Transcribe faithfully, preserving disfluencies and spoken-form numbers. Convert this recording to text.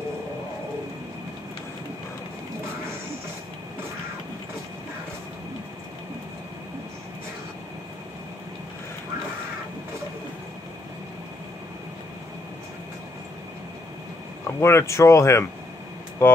I'm gonna troll him.